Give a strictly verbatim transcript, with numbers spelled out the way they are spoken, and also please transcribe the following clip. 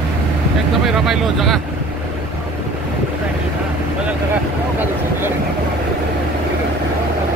एकदमै रमाइलो जग्गा।